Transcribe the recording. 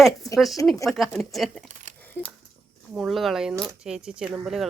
Expression ഇപ്പൊ കാണിച്ചത്. മുള്ള് കളയുന്നു ചേച്ചി, ചെതുമ്പൽ.